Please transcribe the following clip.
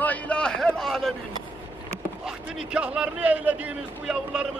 İlahel alemin. Aktı nikahlarını eylediğimiz bu yavrularımız.